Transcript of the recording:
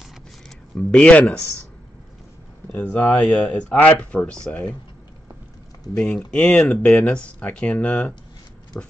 Business. As I prefer to say, being in the business, I can refer.